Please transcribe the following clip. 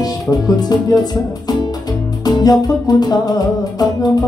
Făcut în viață, i-a făcut tata.